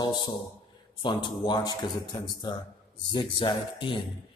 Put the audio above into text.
Also fun to watch because it tends to zigzag in.